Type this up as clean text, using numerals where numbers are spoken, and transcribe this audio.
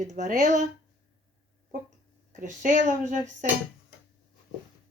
Відварила, покришила вже все.